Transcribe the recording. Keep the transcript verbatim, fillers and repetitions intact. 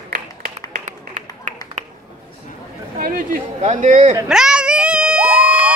Grandi! Bravi!